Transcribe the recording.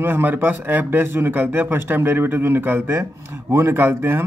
में हमारे पास F dash जो निकालते हैं, first time derivative जो निकालते हैं वो निकालते हैं हम।